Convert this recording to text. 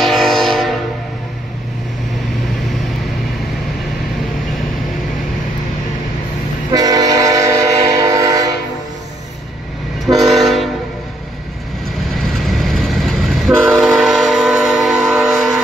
(no speech)